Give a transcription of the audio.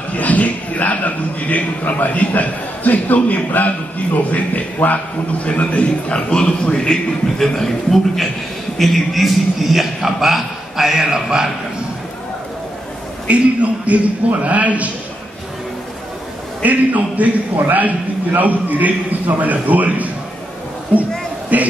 Que a retirada dos direitos trabalhistas. Vocês estão lembrados que em 94, quando o Fernando Henrique Cardoso foi eleito presidente da República, ele disse que ia acabar a era Vargas. Ele não teve coragem. Ele não teve coragem de tirar os direitos dos trabalhadores. O